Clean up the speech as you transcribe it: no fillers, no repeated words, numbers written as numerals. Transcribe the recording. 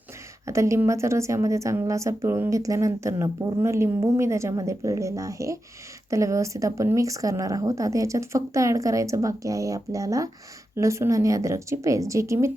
आता लिंबाचा रस यामध्ये चांगला असा पिळून घेतल्यानंतर ना पूर्ण लिंबू मी त्याच्यामध्ये पिळलेला आहे, त्याला व्यवस्थित आपण मिक्स करणार आहोत. आता याच्यात फक्त ॲड करायचं बाकी आहे आपल्याला लसूण आणि अद्रकची पेस्ट, जे की मी